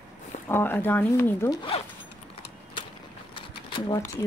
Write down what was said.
or a darning needle, what you.